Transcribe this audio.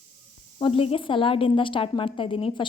ಮೊದಲಿಗೆ ಸಲಾಡಿಂದ ಸ್ಟಾರ್ಟ್ ಮಾಡ್ತಾ ಇದ್ದೀನಿ. ಫಸ್ಟ್.